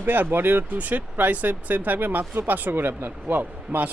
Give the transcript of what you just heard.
আর বডির two shade, price same থাকবে মাত্র 500 করে আপনার। ওয়াও।